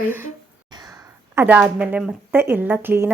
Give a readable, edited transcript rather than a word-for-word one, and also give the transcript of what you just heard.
ಅದಾದಮೇಲೆ ಮತ್ತೆ ಎಲ್ಲ ಕ್ಲೀನ್.